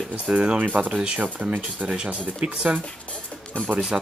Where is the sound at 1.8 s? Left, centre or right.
Right.